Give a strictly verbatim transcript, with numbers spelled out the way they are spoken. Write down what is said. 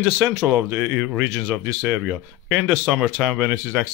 In the central of the regions of this area, in the summertime when it is.